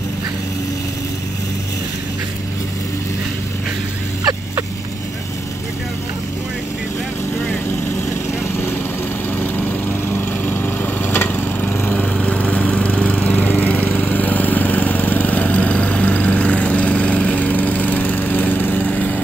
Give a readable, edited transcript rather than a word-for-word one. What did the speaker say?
Look at him on the point. That's great.